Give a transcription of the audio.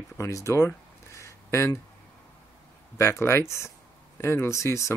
On his door and backlights, and we'll see some.